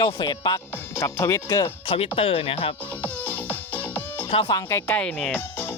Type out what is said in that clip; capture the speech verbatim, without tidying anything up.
จ้า phase plug กับ tweeter tweeter เนี่ยครับ ถ้าฟังใกล้ๆเนี่ย